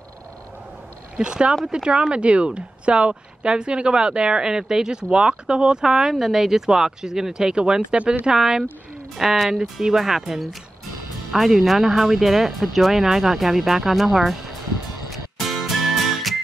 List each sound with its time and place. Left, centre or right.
1.1 s speech: right
6.1 s speech: centre
9.1 s speech: centre
15.0 s music: centre